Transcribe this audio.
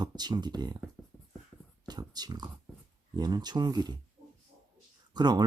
겹친 길이에요. 겹친 거. 얘는 총 길이. 그럼.